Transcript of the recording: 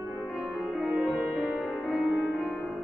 (no speech)